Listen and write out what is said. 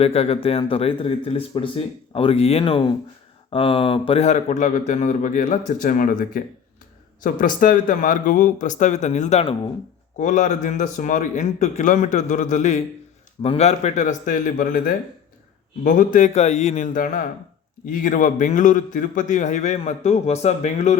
ಬೇಕಾಗತ್ತೆ ಅಂತ ರೈತರಿಗೆ ತಿಳಿಸ್ಪಡಿಸಿ ಅವ್ರಿಗೆ ಏನು ಪರಿಹಾರ ಕೊಡಲಾಗುತ್ತೆ ಅನ್ನೋದ್ರ ಬಗ್ಗೆ ಎಲ್ಲ ಚರ್ಚೆ ಮಾಡೋದಕ್ಕೆ. ಸೊ ಪ್ರಸ್ತಾವಿತ ಮಾರ್ಗವು, ಪ್ರಸ್ತಾವಿತ ನಿಲ್ದಾಣವು ಕೋಲಾರದಿಂದ ಸುಮಾರು 8 ಕಿಲೋಮೀಟರ್ ದೂರದಲ್ಲಿ ಬಂಗಾರಪೇಟೆ ರಸ್ತೆಯಲ್ಲಿ ಬರಲಿದೆ. ಬಹುತೇಕ ಈ ನಿಲ್ದಾಣ ಈಗಿರುವ ಬೆಂಗಳೂರು ತಿರುಪತಿ ಹೈವೇ ಮತ್ತು ಹೊಸ ಬೆಂಗಳೂರು.